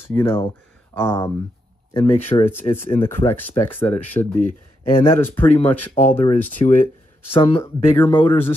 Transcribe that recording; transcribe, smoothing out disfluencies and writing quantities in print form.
you know, and make sure it's in the correct specs that it should be. And that is pretty much all there is to it. Some bigger motors,